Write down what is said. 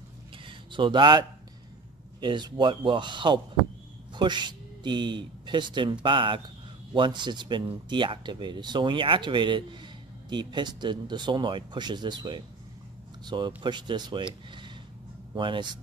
So that is what will help push the piston back once it's been deactivated. So when you activate it, the piston, the solenoid, pushes this way. So it'll push this way. When it's